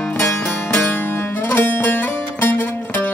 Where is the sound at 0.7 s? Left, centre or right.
Left.